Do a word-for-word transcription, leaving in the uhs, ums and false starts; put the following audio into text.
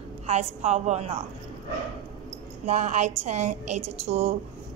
Has power now. Then I turn it to.